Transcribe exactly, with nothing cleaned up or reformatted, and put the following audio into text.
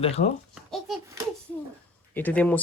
দেখো, এটা দিয়ে।